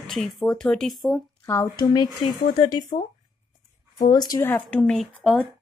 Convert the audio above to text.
3 4 34. How to make 3 4 34? First you have to make a